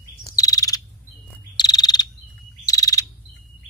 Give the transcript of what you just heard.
(no speech)